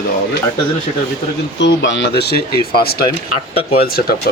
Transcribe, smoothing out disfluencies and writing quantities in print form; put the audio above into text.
দেওয়া হবে। একটা জিনিস, এটার ভিতরে কিন্তু বাংলাদেশে এই first time 8টা coil set up.